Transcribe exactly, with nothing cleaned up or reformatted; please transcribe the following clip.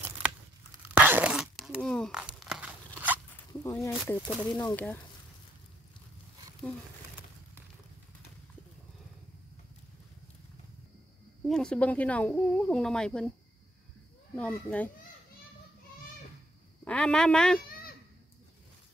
อืม หน่อใหญ่เติบตัวละพี่น้องจ้ะ ยังสุเบิงพี่น้องอู้ลงหน่อไม้เพิ่น หน่อไง มามามา